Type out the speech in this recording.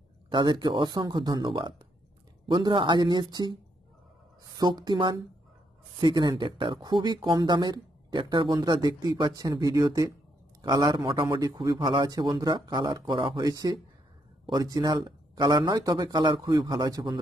তাদেরকে অসংখ্য ধন্যবাদ। বন্ধুরা, আজ নিয়ে এসেছি শক্তিমান second hand tractor, খুবই কম দামের ট্র্যাক্টর। বন্ধুরা, দেখতেই পাচ্ছেন ভিডিওতে, কালার মোটামুটি খুবই ভালো আছে বন্ধুরা, কালার করা হয়েছে, অরিজিনাল কালার নয়, তবে কালার খুবই ভালো আছে বন্ধুরা।